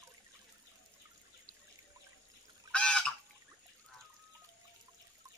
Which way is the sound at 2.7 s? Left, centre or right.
Centre.